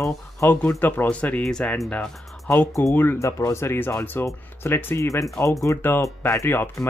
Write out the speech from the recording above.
How good the processor is and how cool the processor is also. So let's see even how good the battery optimization.